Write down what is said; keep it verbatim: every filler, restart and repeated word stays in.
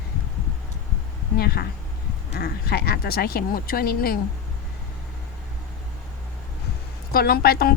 เนี่ยค่ะ อ่าใครอาจจะใช้เข็มหมุดช่วยนิดนึง กดลงไปตรง